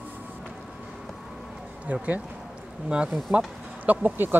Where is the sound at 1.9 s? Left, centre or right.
Right.